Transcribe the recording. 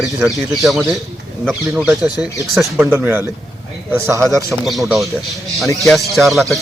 गाडीची झडती घेतली, त्यामध्ये नकली नोटाचे असे 61 बंडल मिळाले. 6100 नोटा होत्या आणि कॅश 4 लाखाची.